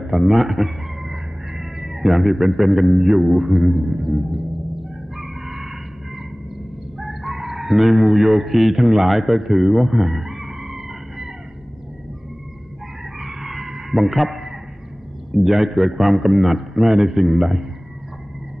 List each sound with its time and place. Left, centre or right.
0.0 s chicken: centre
7.0 s chicken: centre
13.2 s a sound: centre
15.3 s a man's voice: centre